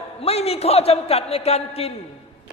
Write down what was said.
ไม่มีข้อจำกัดในการกิน